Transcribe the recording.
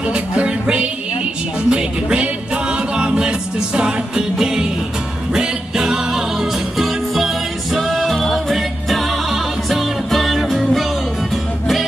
The current rage, making red dog omelets to start the day. Red dogs are good for your soul. Red dogs on a bun of a roll. Red